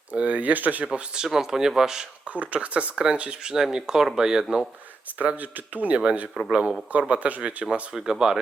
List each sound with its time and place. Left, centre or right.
0.1 s speech: right
0.9 s speech: centre
2.3 s speech: right; by 4.6 s centre
5.2 s speech: right
6.5 s speech: centre
7.6 s speech: centre